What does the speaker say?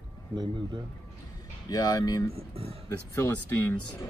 When they moved out? Yeah, I mean, the Philistines.